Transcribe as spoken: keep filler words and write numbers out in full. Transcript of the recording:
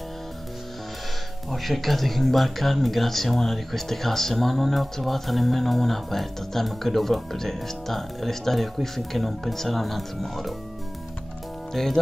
Ho cercato di imbarcarmi grazie a una di queste casse, ma non ne ho trovata nemmeno una aperta. Temo che dovrò resta- restare qui finché non penserò a un altro modo. Ed